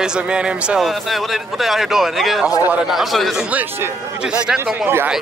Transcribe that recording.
It's a man himself. What they out here doing, nigga? A whole lot of I'm saying this lit shit. You just stepped on my.